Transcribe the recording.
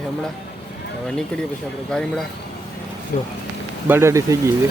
હમણાં હવે નીકળીએ પછી આપણે કારીમડા. જો બરડાટી થઈ ગઈ છે.